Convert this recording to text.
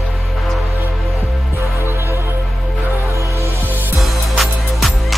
(no speech)